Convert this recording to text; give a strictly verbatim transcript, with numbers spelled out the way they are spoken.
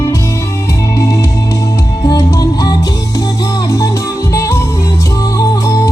เกิดวันอาทิตย์พระธาตุพนมได้อุ้มชู